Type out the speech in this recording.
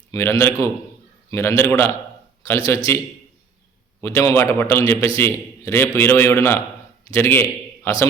మీరందరూ కూడా కలిసి వచ్చి ఉద్యమ బాట పట్టాలని చెప్పేసి రేపు 27న జరిగే అసెంబ్లీ.